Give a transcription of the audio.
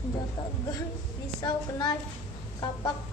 Senjata, gun, pisau, knife, kapak.